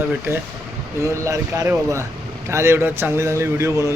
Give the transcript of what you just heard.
भेटतोय. मी म्हणलं, अरे का रे बाबा, काल एवढं चांगले चांगले व्हिडिओ बनवले.